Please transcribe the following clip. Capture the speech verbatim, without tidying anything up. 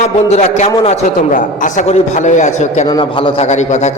বন্ধুরা, কেমন আছো তোমরা? আশা করি ভালোই আছো, কেননা ভালো থাকারই কথা।